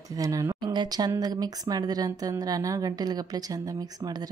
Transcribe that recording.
ನಾನು. ಹಿಂಗೆ ಚಂದ ಮಿಕ್ಸ್ ಮಾಡಿದ್ರಿ ಅಂತಂದ್ರೆ ಅನ್ನ ಗಂಟೆಲ್ಗಪ್ಲೆ ಚಂದ ಮಿಕ್ಸ್ ಮಾಡಿದ್ರಿ.